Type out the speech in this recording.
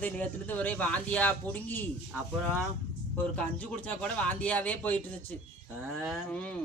நேத்துல இருந்து ஒரே வாந்தியா புடுங்கி. அப்புறம் ஒரு கஞ்சி குடிச்சா கூட வாந்தியாவே போயிட்டு இருந்துச்சு. ஆ. ம்.